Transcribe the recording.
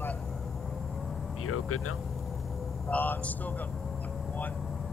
You all good now? I've still got like white.